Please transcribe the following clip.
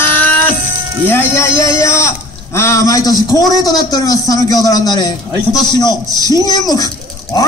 す。いやいやいやいや、毎年恒例となっております讃岐踊らんなれ、今年の新演目。